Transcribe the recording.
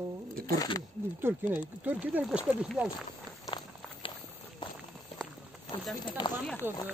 Οι Τούρκοι. Οι Τούρκοι, ναι. Οι Τούρκοι ήταν 25.000.